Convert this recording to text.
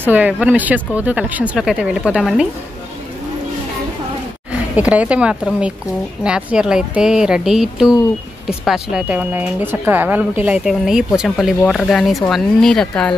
So ఎవరు miss చేసుకోవద్దు, కలెక్షన్స్లోకి అయితే వెళ్ళిపోదామండి. ఇక్కడైతే మాత్రం మీకు నేత చీరలు అయితే రెడీ టు డిస్పాచ్లు అయితే ఉన్నాయండి. చక్కగా అవైలబిలిటీలు అయితే ఉన్నాయి. పోచంపల్లి బార్డర్ కానీ, సో అన్ని రకాల.